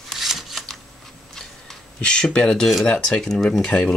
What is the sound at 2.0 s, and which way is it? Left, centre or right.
Speech, centre.